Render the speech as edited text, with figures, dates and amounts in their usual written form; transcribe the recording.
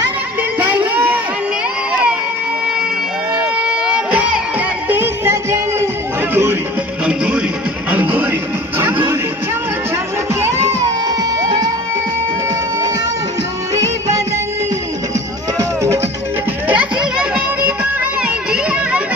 दर्द नहीं जाने बेदर्दी सजन। अंगूरी अंगूरी अंगूरी अंगूरी। छम छम के अंगूरी बदन। प्यासी है मेरी बाहें, जिया है।